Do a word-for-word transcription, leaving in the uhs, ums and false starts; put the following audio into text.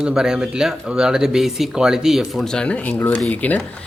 ഒന്നും പറയാൻ പറ്റില്ല. വളരെ basic quality earphones ആണ് ഇൻക്ലൂഡ് ചെയ്തിരിക്കുന്നത്.